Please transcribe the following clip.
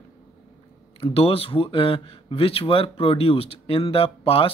Those which were produced in the past.